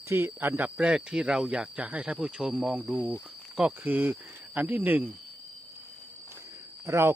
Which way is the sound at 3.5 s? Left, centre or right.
Right.